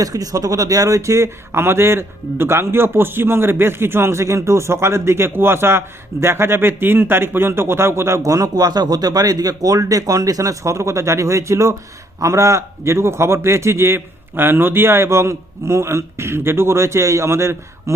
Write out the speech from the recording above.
বেশ কিছু সতর্কতা দেওয়া রয়েছে। আমাদের গাঙ্গেয় পশ্চিমবঙ্গের বেশ কিছু অংশে কিন্তু সকালের দিকে কুয়াশা দেখা যাবে। 3 তারিখ পর্যন্ত কোথাও কোথাও ঘন কুয়াশা হতে পারে। এদিকে কোল্ড ডে কন্ডিশনের সতর্কতা জারি হয়েছিল। আমরা যেটুকু খবর পেয়েছি যে নদিয়া এবং যেটুকু রয়েছে এই আমাদের।